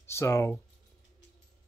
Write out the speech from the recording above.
So.